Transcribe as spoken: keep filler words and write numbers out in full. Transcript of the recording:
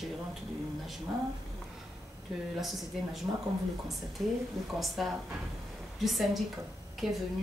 Gérante de Najma, de la société Najma, comme vous le constatez, le constat du syndic qui est venu.